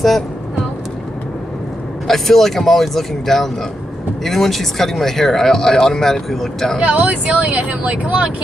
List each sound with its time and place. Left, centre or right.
2.0 s speech: centre
6.8 s speech: right